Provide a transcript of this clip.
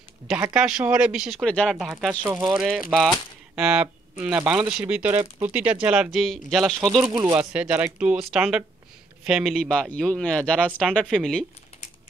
ঢাকা শহরে বিশেষ করে যারা ঢাকা শহরে বা বাংলাদেশের ভিতরে প্রতিটা জেলার যেই জেলা সদরগুলো আছে, যারা একটু স্ট্যান্ডার্ড ফ্যামিলি বা যারা স্ট্যান্ডার্ড ফ্যামিলি।